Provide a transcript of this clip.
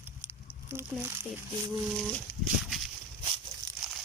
ลูกเล็กติดอยู่